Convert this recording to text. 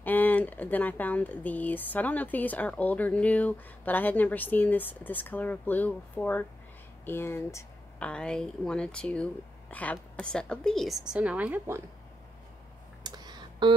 And then I found these. So I don't know if these are old or new, but I had never seen this color of blue before, and I wanted to have a set of these. So now I have one.